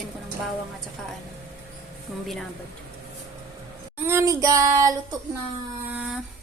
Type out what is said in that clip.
Ko ng bawang at saka ano, yung binabad. Mga amiga, luto na.